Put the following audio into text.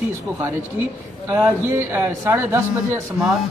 इसको खारिज की। ये 10:30 बजे समाअत।